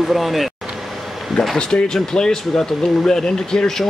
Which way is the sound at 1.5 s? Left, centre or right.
Left.